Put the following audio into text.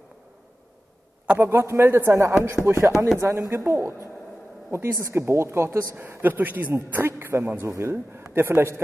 Aber Gott meldet seine Ansprüche an in seinem Gebot. Und dieses Gebot Gottes wird durch diesen Trick, wenn man so will, der vielleicht